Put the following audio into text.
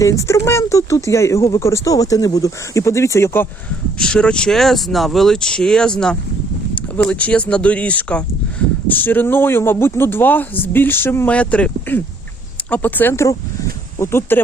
Інструменту, тут я його використовувати не буду. І подивіться, яка широчезна, величезна, величезна доріжка. Шириною, мабуть, ну 2 з більшим метри. А по центру отут треба.